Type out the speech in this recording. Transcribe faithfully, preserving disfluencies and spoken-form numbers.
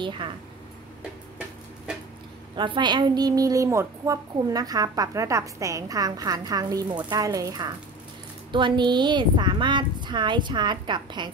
ค่ะ หลอดไฟ แอล อี ดี มีรีโมทควบคุมนะคะ ปรับระดับแสงทางผ่านทางรีโมทได้เลยค่ะ ตัวนี้สามารถใช้ชาร์จกับแผง